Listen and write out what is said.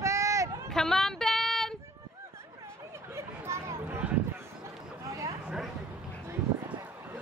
Come on, Ben!